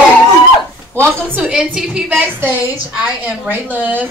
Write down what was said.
Welcome to NTP Backstage. I am Ray Love.